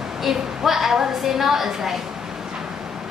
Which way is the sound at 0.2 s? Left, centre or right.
Centre.